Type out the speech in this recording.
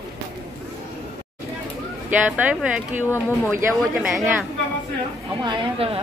Chờ tới kêu mua mùi dâu cho mẹ nha. Không ai hết.